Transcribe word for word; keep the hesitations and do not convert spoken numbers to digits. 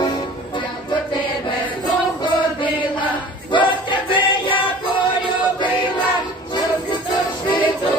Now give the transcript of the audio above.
Я до тебе знов ходила, бо тебе я полюбила, що кусочки.